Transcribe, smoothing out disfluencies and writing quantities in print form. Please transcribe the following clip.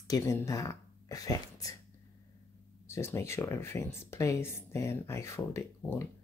giving that effect. Just make sure everything's placed, then I fold it all.